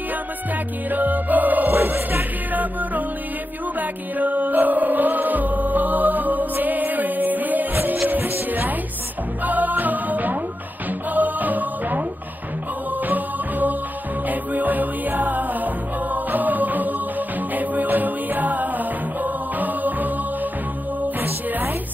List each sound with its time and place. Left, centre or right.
0.8 s music: right
21.2 s music: right